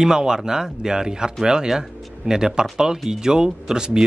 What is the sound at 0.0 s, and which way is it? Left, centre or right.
Speech, centre.